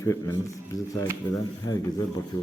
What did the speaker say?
Etmeniz, bizi takip eden herkese bakıyor.